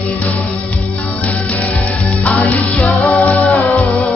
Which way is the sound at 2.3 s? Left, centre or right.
Left.